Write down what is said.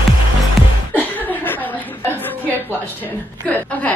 I hurt my leg. I was looking at flash tan. Good. Okay.